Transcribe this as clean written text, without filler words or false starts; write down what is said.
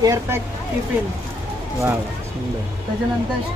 Air pack tiffin. वा वा, सुंदर. त्याच्यानंतर.